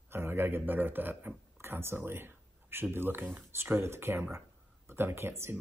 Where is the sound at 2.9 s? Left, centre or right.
Right.